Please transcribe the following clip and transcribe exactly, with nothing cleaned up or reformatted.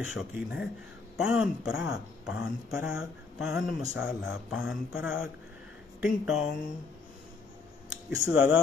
शौकीन हैं। पान पराग, पान पराग, पान मसाला, पान पराग, टिंग टोंग। इससे ज़्यादा।